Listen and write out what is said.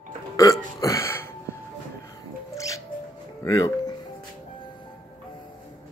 Yep.